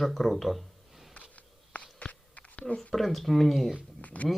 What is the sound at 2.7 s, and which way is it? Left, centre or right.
Speech, centre.